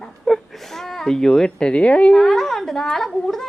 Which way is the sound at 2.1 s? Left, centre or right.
Centre.